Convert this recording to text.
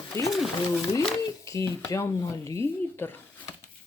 Один великий, прям на літр.